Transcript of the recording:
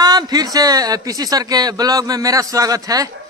फिर से PC sir के ब्लॉग में मेरा स्वागत है।